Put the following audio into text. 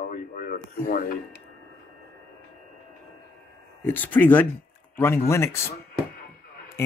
It's pretty good running Linux.